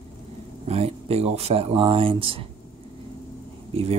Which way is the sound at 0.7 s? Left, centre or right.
Centre.